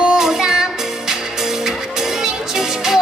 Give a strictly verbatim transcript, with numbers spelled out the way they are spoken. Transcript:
Там. Нынче в школе.